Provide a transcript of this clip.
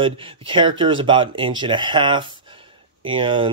The character is about an inch and a half, and